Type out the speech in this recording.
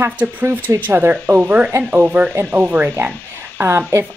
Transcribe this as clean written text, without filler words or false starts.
Have to prove to each other over and over and over again. If